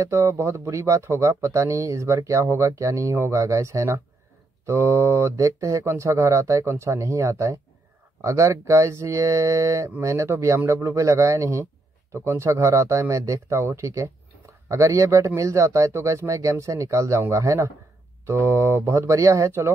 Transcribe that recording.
तो बहुत बुरी बात होगा, पता नहीं इस बार क्या होगा क्या नहीं होगा गाइस, है ना। तो देखते हैं कौन सा घर आता है कौन सा नहीं आता है। अगर गाइस ये मैंने तो BMW पे लगाया नहीं, तो कौन सा घर आता है मैं देखता हूँ, ठीक है। अगर ये बेड मिल जाता है तो गाइस मैं गेम से निकल जाऊँगा, है ना। तो बहुत बढ़िया है, चलो।